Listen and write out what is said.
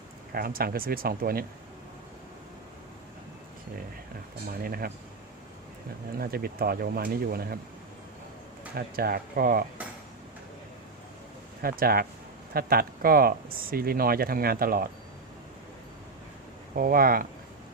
ขาคำสั่งคือสวิตช์2ตัวนี้ โอเคประมาณนี้นะครับ น่าจะบิดต่ออยู่ประมาณนี้อยู่นะครับ ถ้าตัดก็ solenoid จะทำงานตลอด เพราะว่า